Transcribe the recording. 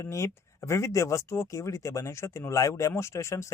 વિવિધ વસ્તુઓ કેવી રીતે બને છે તેનું લાઈવ ડેમોન્સ્ટ્રેશન.